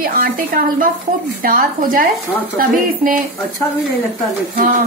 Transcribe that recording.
आटे का हलवा खूब डार्क हो जाए, हाँ, तभी इसमें अच्छा भी नहीं लगता। हाँ।